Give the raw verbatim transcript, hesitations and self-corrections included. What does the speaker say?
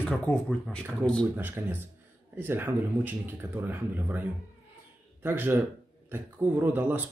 И каков будет наш конец? Каков Будет наш конец. Есть, الحمد لله, мученики, которые, الحمد لله, в раю. Также такого рода Аллах.